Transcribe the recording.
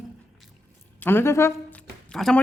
আমি তো কাঁচামরিচ।